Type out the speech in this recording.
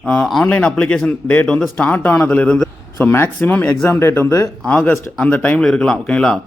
Online application date வந்து start ஆனதுலேருந்து so maximum exam date வந்து August அந்த டைமில் இருக்கலாம், ஓகேங்களா?